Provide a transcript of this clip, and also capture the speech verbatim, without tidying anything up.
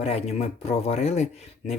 Попередньо ми проварили, не.